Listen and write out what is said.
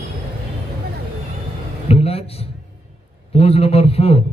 Relax. Pose number 4.